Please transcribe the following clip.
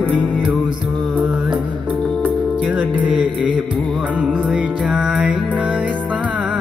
Yêu rồi chớ để buồn người trai nơi xa.